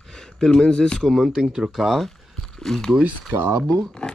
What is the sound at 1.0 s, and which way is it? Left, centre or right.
Speech, centre.